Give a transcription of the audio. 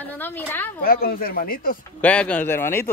Cuando no miramos. Juega con sus hermanitos. Juega con sus hermanitos.